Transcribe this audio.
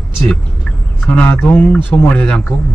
집 선화동 소머리해장국.